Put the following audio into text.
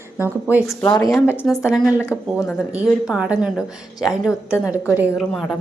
നമുക്ക് പോയി എക്സ്പ്ലോർ ചെയ്യാൻ പറ്റുന്ന സ്ഥലങ്ങളിലൊക്കെ പോകുന്നതും. ഈ ഒരു പാടം കണ്ടു, അതിന്റെ ഒത്ത നടുക്കൊരു ഏറുമാടം.